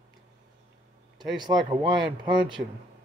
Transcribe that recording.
Tastes like Hawaiian Punch and